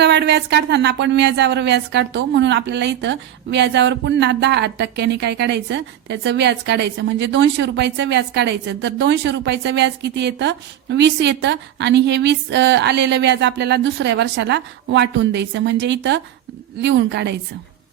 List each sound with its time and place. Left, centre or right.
0.0 s speech: right